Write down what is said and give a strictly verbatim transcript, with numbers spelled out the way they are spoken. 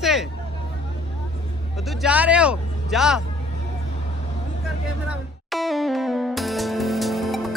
से तो तू जा रहे हो, जा।